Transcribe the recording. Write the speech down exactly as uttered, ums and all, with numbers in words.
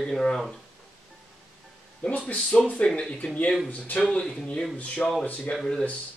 Digging around. There must be something that you can use, a tool that you can use, surely, to get rid of this.